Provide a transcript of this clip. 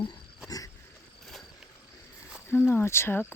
Hnub no tshav.